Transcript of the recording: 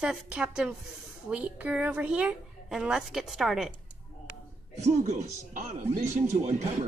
Says Captain Fleeger over here, and let's get started. Flugels on a mission to uncover.